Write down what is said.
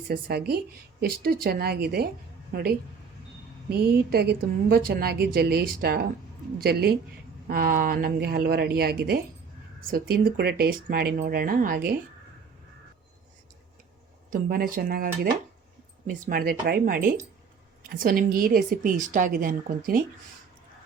Pieces ಆಗಿ ಎಷ್ಟು ಚೆನ್ನಾಗಿದೆ ನೋಡಿ. ನೀಟಾಗಿ ತುಂಬ ಚೆನ್ನಾಗಿ ಜಲ್ಲಿ ನಮಗೆ ಹಲ್ವ ರೆಡಿಯಾಗಿದೆ. ಸೊ ತಿಂದು ಕೂಡ ಟೇಸ್ಟ್ ಮಾಡಿ ನೋಡೋಣ. ಹಾಗೆ ತುಂಬಾ ಚೆನ್ನಾಗಾಗಿದೆ. ಮಿಸ್ ಮಾಡದೆ ಟ್ರೈ ಮಾಡಿ. ಸೊ ನಿಮ್ಗೆ ಈ ರೆಸಿಪಿ ಇಷ್ಟ ಆಗಿದೆ ಅಂದ್ಕೊತೀನಿ.